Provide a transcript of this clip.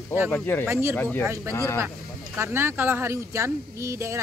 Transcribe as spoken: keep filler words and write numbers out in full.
Oh, banjir ya? Banjir, banjir, Bu. Banjir, ah. Pak. Karena kalau hari hujan di daerah